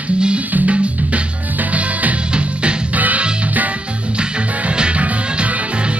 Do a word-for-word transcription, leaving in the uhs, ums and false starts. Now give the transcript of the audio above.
(no speech)